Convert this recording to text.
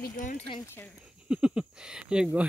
Be doing attention. You're going.